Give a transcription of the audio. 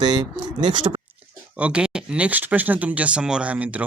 Next, okay, next प्रश्न तुमच्या समोर आहे मित्र.